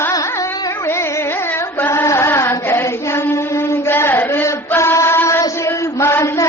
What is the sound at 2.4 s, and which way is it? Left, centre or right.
Child singing, left.